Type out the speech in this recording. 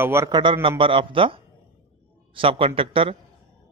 Work order number of the subcontractor.